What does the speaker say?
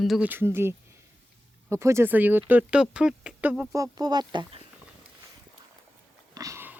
누구 준디 엎어져서 이거 또 풀 또 뽑았다.